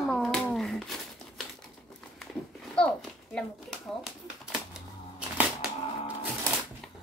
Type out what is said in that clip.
Ồ, là một cái hộp.